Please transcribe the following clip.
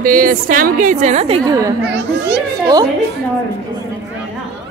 ते स्टॅम्प घ्यायचे ना, ते घेऊया. ओ.